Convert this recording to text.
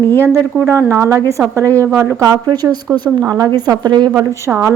మీ అందరు కూడా నాలాగే సఫర్ అయ్యే వాళ్ళు, కాక్రోచెస్ కోసం నాలాగే సఫర్ అయ్యే వాళ్ళు చాలా.